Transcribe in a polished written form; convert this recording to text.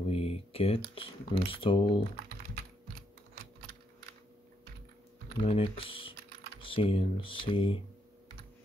We get install LinuxCNC.